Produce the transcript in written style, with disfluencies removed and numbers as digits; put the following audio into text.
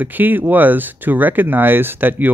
The key was to recognize that